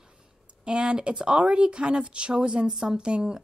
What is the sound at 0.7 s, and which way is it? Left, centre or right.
Speech, right.